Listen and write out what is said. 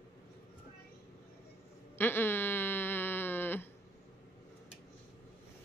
Mm-mm.